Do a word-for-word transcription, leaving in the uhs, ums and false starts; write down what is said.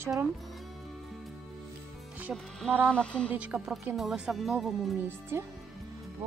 Вечором, щоб на ранок індичка прокинулася в новому місці.